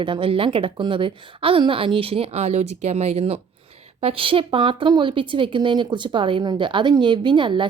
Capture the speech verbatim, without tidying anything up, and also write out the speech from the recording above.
എല്ലാം കിടക്കുന്നത്? അതൊന്ന് അനീഷിന് ആലോചിക്കാമായിരുന്നു. പക്ഷേ പാത്രം ഒളിപ്പിച്ച് വെക്കുന്നതിനെക്കുറിച്ച് പറയുന്നുണ്ട്. അത് നെവിനല്ല.